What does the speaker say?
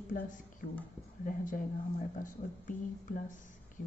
Plus Q रह जाएगा हमारे पास और P plus Q.